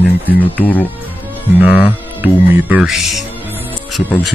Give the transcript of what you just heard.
Kanyang tinuturo na 2 meters. So pag